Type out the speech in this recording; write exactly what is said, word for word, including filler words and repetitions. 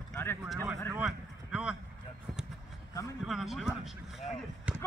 Evo je, evo je, evo je. Evo je. Evo naše, evo naše.